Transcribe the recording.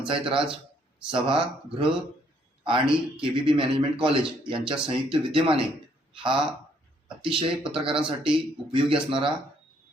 पंचायत राज सभागृह आणि KBB management college यांच्या संयुक्त विद्यमाने हा अतिशय पत्रकारांसाठी उपयोगी असणारा.